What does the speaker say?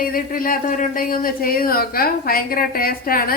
ചെയ്തിട്ടില്ലാത്തവരുണ്ടെങ്കിൽ ഒന്ന് ചെയ്ത് നോക്കാം, ഭയങ്കര ടേസ്റ്റാണ്.